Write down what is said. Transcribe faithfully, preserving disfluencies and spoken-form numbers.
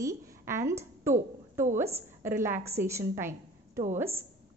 And tau. Tau is relaxation time. Tau is